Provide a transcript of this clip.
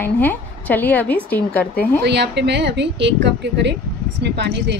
है। चलिए अभी स्टीम करते हैं। तो यहाँ पे मैं अभी 1 कप के करीब इसमें पानी दे।